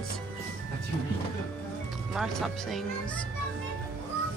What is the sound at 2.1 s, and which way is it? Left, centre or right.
Speech, centre.